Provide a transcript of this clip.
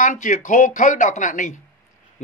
នជាខូខើដល់ថ្នាក់នេះ?